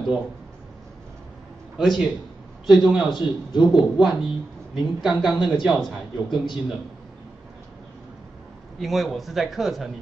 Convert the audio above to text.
多。而且最重要的是，如果万一您刚刚那个教材有更新了，因为我是在课程里。